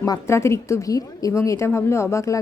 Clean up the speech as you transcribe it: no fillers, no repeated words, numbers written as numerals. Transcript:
মাত্রাতিরিক্ত ভিড়। এবং এটা ভাবলে অবাক লাগে।